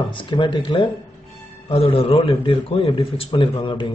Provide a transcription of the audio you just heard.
ஸ்கிமேட்டிக்கில் அதோட ரோல் எப்படி இருக்கும், எப்படி ஃபிக்ஸ் பண்ணியிருப்பாங்க அப்படிங்க.